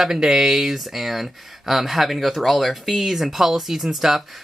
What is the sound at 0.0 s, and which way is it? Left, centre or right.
Speech, centre.